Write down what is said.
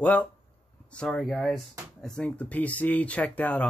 Well, sorry guys. I think the PC checked out